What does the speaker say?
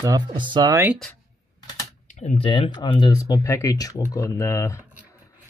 Stuff aside, and then under the small package we're gonna